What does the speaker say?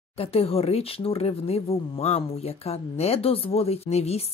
Категоричну ревниву маму, яка не дозволить невістці.